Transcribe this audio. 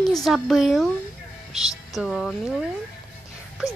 Не забыл. Что, милая? Пусть.